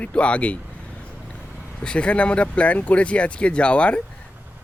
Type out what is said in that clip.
একটু আগেই। তো সেখানে আমরা প্ল্যান করেছি আজকে যাওয়ার।